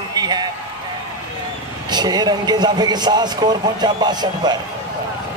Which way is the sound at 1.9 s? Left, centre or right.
Centre.